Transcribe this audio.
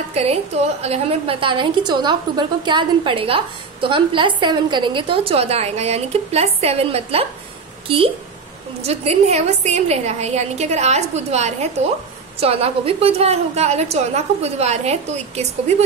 करें तो अगर हमें बताना है कि 14 अक्टूबर को क्या दिन पड़ेगा तो हम +7 करेंगे तो 14 आएगा, यानी कि +7 मतलब कि जो दिन है वो सेम रह रहा है, यानी कि अगर आज बुधवार है तो 14 को भी बुधवार होगा, अगर 14 को बुधवार है तो 21 को भी।